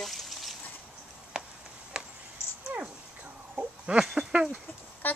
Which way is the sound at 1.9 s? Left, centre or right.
Centre.